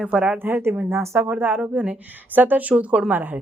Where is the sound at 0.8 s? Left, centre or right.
Right.